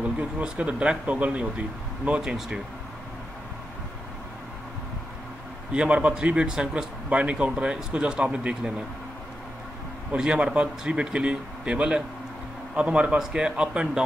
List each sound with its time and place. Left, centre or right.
0.2 s a man's voice: right
5.7 s a man's voice: centre
10.1 s a man's voice: centre